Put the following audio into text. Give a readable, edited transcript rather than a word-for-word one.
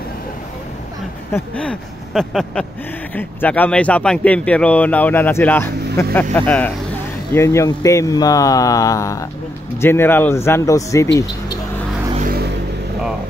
Tsaka may isa pang team pero nauna na sila. Yun yung team General Santos City. Oh.